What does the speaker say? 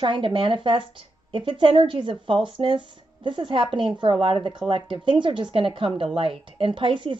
Trying to manifest, if it's energies of falseness, this is happening for a lot of the collective. Things are just going to come to light. And Pisces